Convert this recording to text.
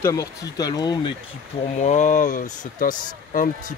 Amorti talon, mais qui pour moi se tasse un petit